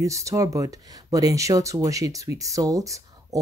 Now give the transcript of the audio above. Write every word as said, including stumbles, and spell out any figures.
Use store-bought, but ensure to wash it with salt.